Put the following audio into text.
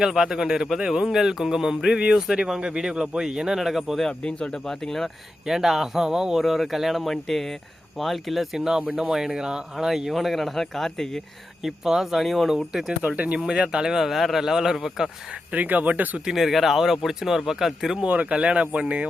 நீங்கள் பார்த்து கொண்டு இருப்பது உங்கள் குங்குமம் ரிவ்யூ. சரி வாங்க வீடியோக்குள்ளே போய் என்ன நடக்க போகுது அப்படின்னு சொல்லிட்டு பார்த்தீங்கன்னா, ஏன்டா அவன் அவன் ஒரு ஒரு கல்யாணம் பண்ணிட்டு வாழ்க்கையில் சின்ன பின்னமாக எடுக்கிறான். ஆனால் இவனுக்கு நடக்கிற கார்த்திக் இப்போ தான் சனி ஒன்று விட்டுச்சுன்னு சொல்லிட்டு நிம்மதியாக தலைவன் வேறு லெவலில் ஒரு பக்கம் ட்ரிங்கை போட்டு சுற்றின்னு இருக்காரு. அவரை பிடிச்சின்னு ஒரு பக்கம் திரும்ப ஒரு கல்யாணம் பண்ணி.